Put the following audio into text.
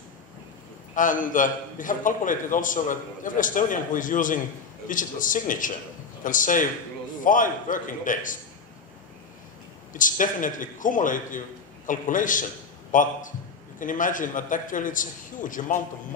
And we have calculated also that every Estonian who is using digital signature can save 5 working days. It's definitely cumulative calculation, but you can imagine that actually it's a huge amount of